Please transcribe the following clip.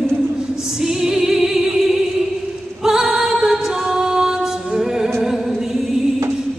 See by the dawn's early.